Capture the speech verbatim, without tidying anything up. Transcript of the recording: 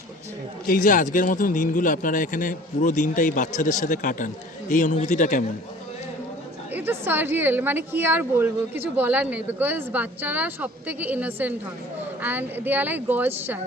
এই যে আজকের মতন দিনগুলো আপনারা এখানে পুরো দিনটাই বাচ্চাদের সাথে কাটান, এই অনুভূতিটা কেমন? এটা সারিয়াল, মানে কি আর বলবো, কিছু বলার নেই, because বাচ্চারা সব থেকে ইনোসেন্ট হয় and they are like God's child.